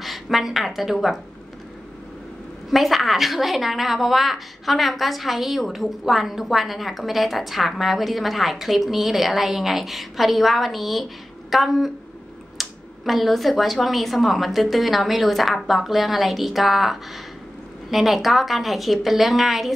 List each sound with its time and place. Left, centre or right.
0.0 s a woman's voice: centre
2.7 s a woman's voice: centre